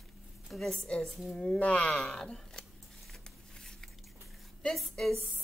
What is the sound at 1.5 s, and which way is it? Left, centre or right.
Speech, left.